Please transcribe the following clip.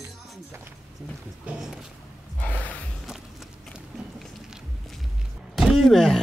Chi be.